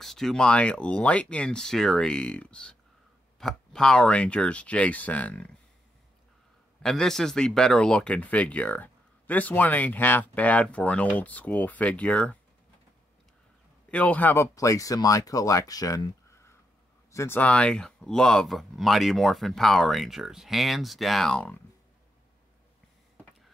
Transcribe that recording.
To my Lightning Series Power Rangers Jason. And this is the better looking figure. This one ain't half bad for an old school figure. It'll have a place in my collection since I love Mighty Morphin Power Rangers, hands down.